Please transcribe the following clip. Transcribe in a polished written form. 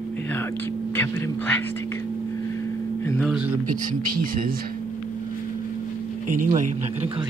Yeah, I kept it in plastic. And those are the bits and pieces. Anyway, I'm not gonna go there.